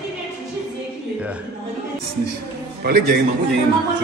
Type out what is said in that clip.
ཡ། བག་ལེབ་རྒྱག་གི་མང་པོ་རྒྱག་གི་མ།